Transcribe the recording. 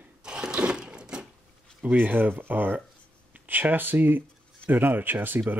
We have our chassis, or not our chassis, but